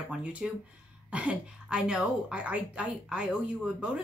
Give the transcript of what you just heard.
On YouTube. And I know I owe you a bonus.